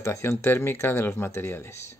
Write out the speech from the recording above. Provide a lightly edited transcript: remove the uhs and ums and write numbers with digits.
Dilatación térmica de los materiales.